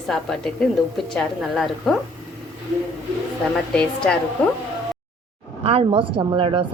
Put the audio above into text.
சாப்பாட்டுக்கு இந்த உப்புச்சாறு நல்லாயிருக்கும், செம்ம டேஸ்ட்டாக இருக்கும். ஆல்மோஸ்ட் நம்மளோட.